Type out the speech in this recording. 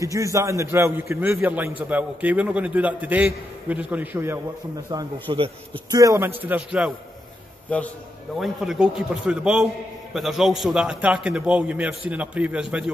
Could use that in the drill. You can move your lines about, okay? We're not going to do that today. We're just going to show you how it works from this angle. So there's two elements to this drill. There's the line for the goalkeeper through the ball, but there's also that attacking the ball you may have seen in a previous video.